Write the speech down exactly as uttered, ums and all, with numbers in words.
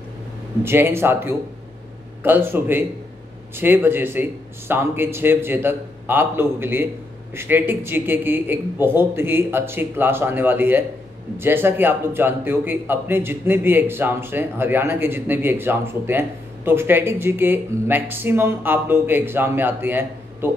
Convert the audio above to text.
जय हिंद साथियों, कल सुबह छः बजे से शाम के छः बजे तक आप लोगों के लिए स्टैटिक जीके की एक बहुत ही अच्छी क्लास आने वाली है। जैसा कि आप लोग जानते हो कि अपने जितने भी एग्ज़ाम्स हैं, हरियाणा के जितने भी एग्ज़ाम्स होते हैं, तो static GK maximum आप लोगों के एग्ज़ाम में आती हैं। तो।